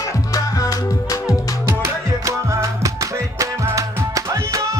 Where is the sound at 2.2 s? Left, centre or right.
Right.